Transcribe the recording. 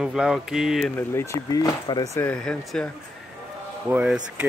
Nublado aquí en el HEB, parece agencia. Pues que.